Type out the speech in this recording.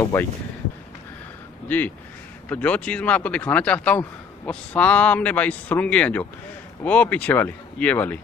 भाई जी, तो जो चीज़ मैं आपको दिखाना चाहता हूँ वो सामने भाई सुरंगें हैं जो, वो पीछे वाली, ये वाली।